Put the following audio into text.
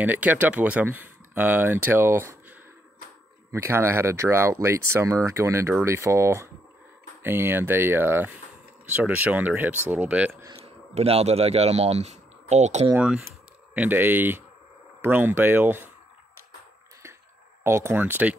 And it kept up with them until we kind of had a drought late summer going into early fall, and they started showing their hips a little bit. But now that I got them on all corn and a brome bale, all corn state